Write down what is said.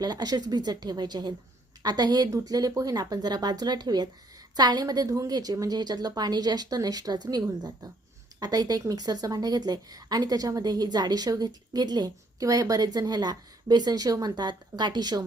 आपल्याला असेच भिजत ठेवायचे आहेत. आता हे धुतलेले पोहे ना आपण जरा बाजूला ठेवूयात. चाळणीमध्ये धुवून घ्यायचे, म्हणजे ह्याच्यातलं पाणी जे असतं ना एक्स्ट्राचं निघून जातं. आता इथे एक मिक्सरचं भांडं घेतलं आहे आणि त्याच्यामध्ये ही जाडी शेव घेतले किंवा हे बरेच जण ह्याला बेसन शेव म्हणतात, गाठी शेव.